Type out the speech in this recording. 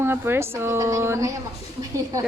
Mga person.